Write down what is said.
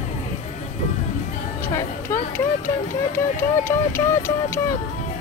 Char, char, char, char, char, char, char, char, char, char, char.